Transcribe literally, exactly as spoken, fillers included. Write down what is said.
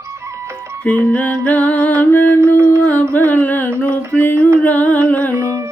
చిన్నదానను అబలను ప్రియురాలను.